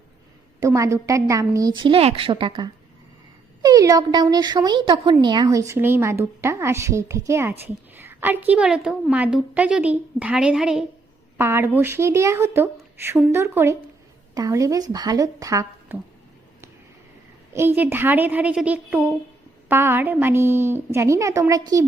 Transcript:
তো মাদুরটার দাম নিয়েছিল 100 টাকা। এই লকডাউনের সময়ই তখন নেওয়া হয়েছিল এই মাদুরটা, আর সেই থেকে আছে। আর কি বলতো, মাদুরটা যদি ধারে ধারে পাড় বসিয়ে দেওয়া হতো সুন্দর করে, তাহলে বেশ ভালো থাকতো। এই যে ধারে ধারে যদি একটু পাড়, মানে জানি না তোমরা কি।